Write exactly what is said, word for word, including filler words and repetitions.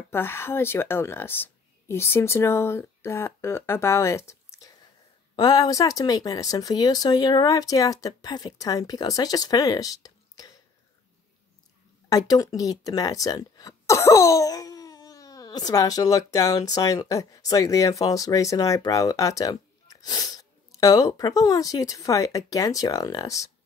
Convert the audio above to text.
But how is your illness? You seem to know that uh, about it. Well, I was asked to make medicine for you, so you arrived here at the perfect time because I just finished. I don't need the medicine. Oh! Smasher looked down sil- uh, slightly and falls, raised an eyebrow at him. Oh, Purple wants you to fight against your illness.